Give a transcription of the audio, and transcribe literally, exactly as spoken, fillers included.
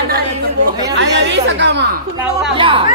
Ahí me avisa, cama. Ya.